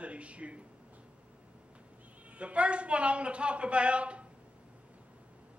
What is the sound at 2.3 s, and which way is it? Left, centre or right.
A man's voice, right.